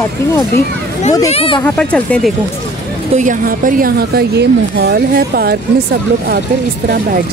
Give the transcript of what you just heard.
आती हूँ अभी, वो देखो वहाँ पर चलते हैं। देखो तो यहाँ पर यहाँ का ये माहौल है, पार्क में सब लोग आकर इस तरह बैठ।